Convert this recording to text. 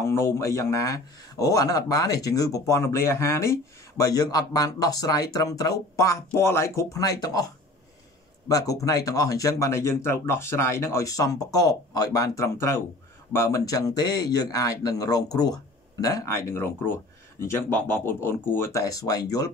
នោមអីយ៉ាងណា អូអាហ្នឹងអត់បានទេ។ ជំងឺប្រព័ន្ធរំលាយអាហារនេះ បើយើងអត់បានដោះស្រាយត្រឹមត្រូវ ប៉ះពាល់ឲ្យគ្រប់ផ្នែកទាំងអស់ បាទ គ្រប់ផ្នែកទាំងអស់។ អញ្ចឹងបានតែយើងត្រូវដោះស្រាយហ្នឹងឲ្យសមប្រកប ឲ្យបានត្រឹមត្រូវ បើមិនអញ្ចឹងទេ យើងអាចនឹងរងគ្រោះណា អាចនឹងរងគ្រោះ។ អញ្ចឹងបងប្អូនគួរតែស្វែងយល់។